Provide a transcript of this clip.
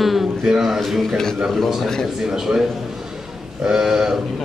ال terrain اليوم كان la pelouse كانت رزينه شوية.